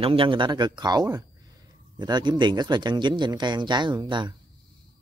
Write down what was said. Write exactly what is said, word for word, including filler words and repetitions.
Nông dân người ta đã cực khổ rồi, người ta kiếm tiền rất là chân chính trên cây ăn trái của chúng ta.